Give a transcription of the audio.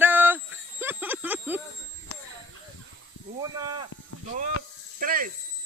1, 2, 3.